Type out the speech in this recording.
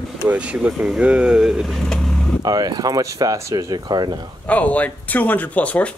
But she looking good. All right, how much faster is your car now? Oh, like 200 plus horsepower.